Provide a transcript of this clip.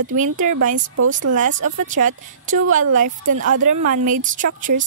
Wind turbines pose less of a threat to wildlife than other man-made structures.